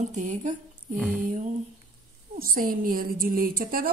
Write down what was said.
Manteiga e uns 100 ml de leite, até dá.